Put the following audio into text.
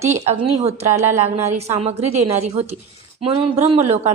ती अग्निहोत्राला लागणारी सामग्री देणारी होती. म्हणून ब्रह्मलोकात.